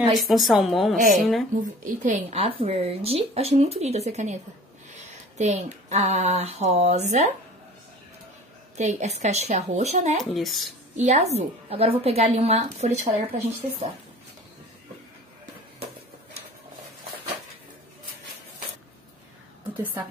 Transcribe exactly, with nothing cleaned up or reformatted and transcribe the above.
É tipo um salmão, é, assim, né? No, e tem a verde. Eu achei muito linda essa caneta. Tem a rosa. Tem essa que acho que é a roxa, né? Isso. E a azul. Agora eu vou pegar ali uma folha de caderno pra gente testar. Vou testar.